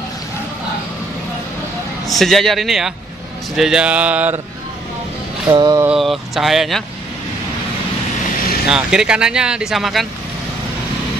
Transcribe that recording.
Sejajar ini ya, sejajar cahayanya. Nah, kiri kanannya disamakan.